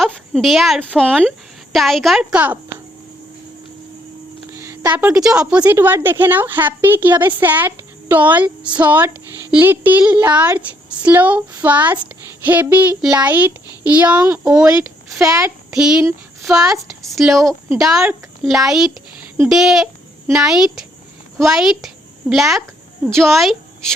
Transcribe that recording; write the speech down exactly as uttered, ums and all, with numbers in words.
Deer, fawn, tiger, cub. তারপর কিছু opposite word দেখে নাও। Happy কী হবে? Sad, tall, short, little, large, slow, fast, heavy, light, young, old, fat, thin, fast, slow, dark, light, day, night, white, black, joy.